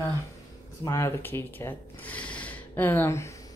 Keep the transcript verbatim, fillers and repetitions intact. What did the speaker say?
Uh, it's my other kitty cat. And um.